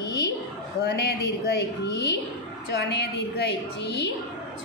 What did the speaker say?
ઘને દીર્ઘઈ ઘી, ચને દીર્ઘઈ ચી.